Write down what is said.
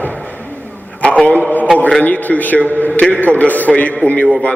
A on ograniczył się tylko do swojej umiłowanej.